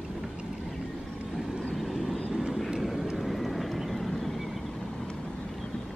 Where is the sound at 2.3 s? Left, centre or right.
Centre.